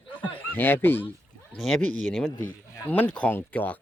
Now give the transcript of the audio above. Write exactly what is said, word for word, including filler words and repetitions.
แหพี่แหพี่อีนี่มันสิมันของจอก